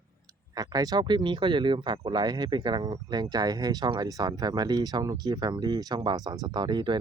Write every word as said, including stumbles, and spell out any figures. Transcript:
หากใครชอบคลิปนี้ก็อย่าลืมฝากกดไลค์ให้เป็นกำลังแรงใจให้ช่องอดิศรแฟมิลี่ช่องนุกกี้แฟมิลี่ช่องบ่าวสอนสตอรี่ด้วย